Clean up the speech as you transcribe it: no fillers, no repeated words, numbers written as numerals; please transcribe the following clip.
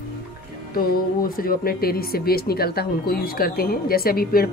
तो वो जो अपने टेरिस से वेस्ट निकलता है उनको यूज करते हैं। जैसे अभी पेड़।